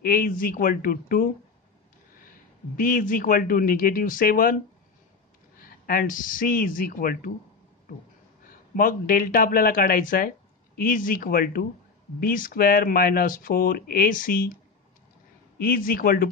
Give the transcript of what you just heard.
A is equal to 2, b is equal to negative 7 and c is equal to 2. Mug delta आपल्याला काढायचा आहे, is equal to b square minus 4ac is equal to.